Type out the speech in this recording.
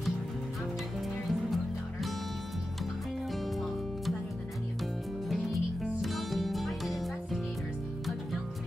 After he marries the Moon Daughter, he thinks I know the law better than any of you. Cheating, stalking, private investigators, a milkman.